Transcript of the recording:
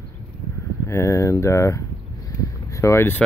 And so I decided.